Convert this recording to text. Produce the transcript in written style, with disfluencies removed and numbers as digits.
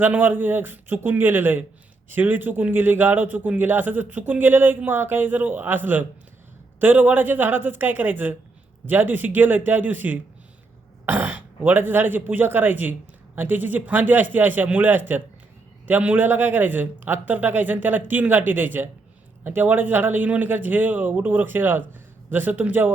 जनावर चुकून गेलेलं आहे, शेळी चुकून गेली, गाढव चुकून गेलं, असं जर चुकून गेलेलं एक काही जर असलं तर वडाच्या झाडाचंच काय करायचं, ज्या दिवशी गेलं त्या दिवशी वडाच्या झाडाची पूजा करायची आणि त्याची जी फांदी असते, अशा मुळ्या असतात, त्या मुळ्याला काय करायचं, अत्तर टाकायचं आणि त्याला 3 गाठी द्यायच्या आणि त्या वडाच्या झाडाला इनवणी करायची. हे वटवृक्ष जसं तुमच्या.